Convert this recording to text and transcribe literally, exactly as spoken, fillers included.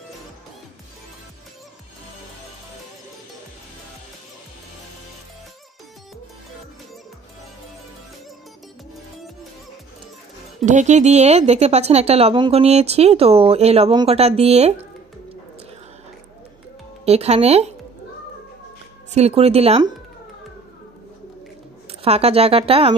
ঢেকে দিয়ে দেখতে পাচ্ছেন একটা লবঙ্গ নিয়েছি, তো এই লবঙ্গটা দিয়ে এখানে সিল করে দিলাম। ফাঁকা জায়গাটা আমি।